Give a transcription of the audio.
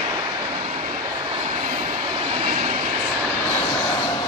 (no speech)